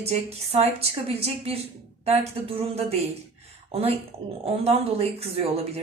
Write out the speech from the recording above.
Sahip çıkabilecek bir belki de durumda değil. Ondan dolayı kızıyor olabilir.